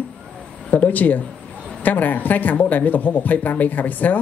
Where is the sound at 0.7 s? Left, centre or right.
Left.